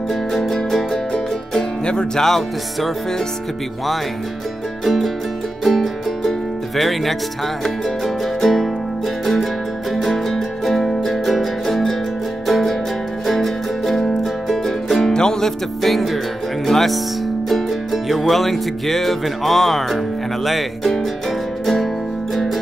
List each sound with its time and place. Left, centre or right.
0.1 s music: centre
1.9 s music: left
2.2 s music: centre
4.8 s music: centre
15.0 s music: centre
15.8 s music: centre
20.4 s speech: centre
22.3 s music: centre